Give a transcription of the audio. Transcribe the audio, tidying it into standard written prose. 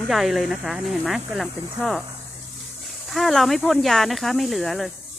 ใหญ่เลยนะคะนี่เห็นไหมกำลังเป็นช่อ ถ้าเราไม่พ่นยานะคะ ไม่เหลือเลย